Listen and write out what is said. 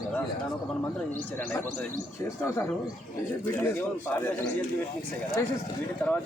కదా, దాని ఒక 1 మంత్ చేయించారండి, అయిపోతుంది. చేస్తాం సార్, చేసే బిడ్ చేస్తాం. కేవలం పాపులేషన్ జిఎల్పి పెట్టినట్టే కదా. వీటి తర్వాత.